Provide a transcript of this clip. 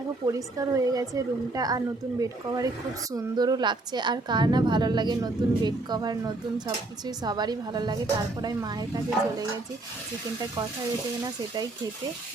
দেখো পরিষ্কার হয়ে গেছে রুমটা, আর নতুন বেড কভারে খুব সুন্দরও লাগছে। আর কার না ভালো লাগে নতুন বেড কভার, নতুন সব কিছুই সবারই ভালো লাগে। তারপর আমি মায়ের কাছে চলে গেছি চিকেনটা কষা হয়েছে কিনা সেটাই খেতে।